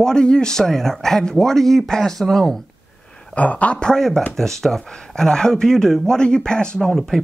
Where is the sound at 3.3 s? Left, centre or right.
Left.